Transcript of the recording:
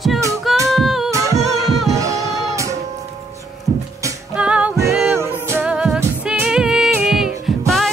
You go. I will succeed. By